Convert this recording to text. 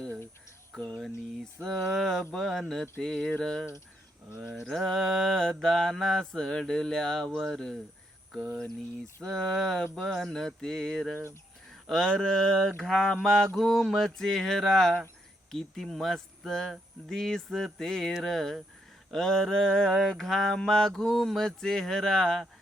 कणीस बनतेर, अर दाना सडल्यावर कणीस बनतेर. अर घामाघूम चेहरा किती मस्त दिसतेर, अर घामाघूम चेहरा.